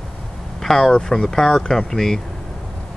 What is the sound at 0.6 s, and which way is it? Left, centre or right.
Speech, centre.